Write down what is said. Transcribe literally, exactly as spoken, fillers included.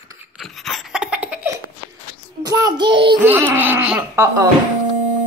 Daddy. Uh-oh.